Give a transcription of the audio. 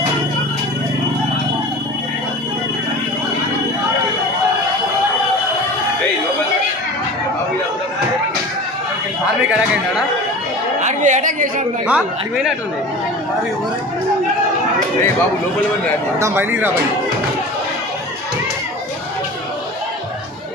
ఆర్మీకి అటాక్ అయిందా? Army attack చేసినట్టు అది పోయినట్టుంది. బాబు లోపల మొత్తం బయటికి రా. బయట.